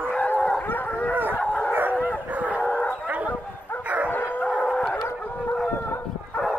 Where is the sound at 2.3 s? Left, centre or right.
Right.